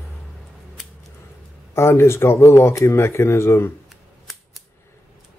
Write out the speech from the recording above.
And it's got the locking mechanism.